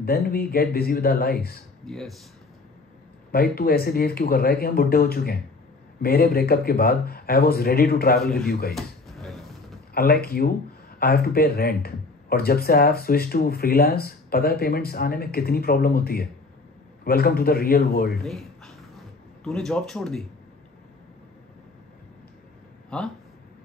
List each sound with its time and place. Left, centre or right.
0.0 s speech: left
1.9 s speech: centre
3.3 s speech: left
8.7 s a sound: centre
9.9 s speech: left
18.2 s a sound: centre
19.4 s speech: centre
22.8 s speech: centre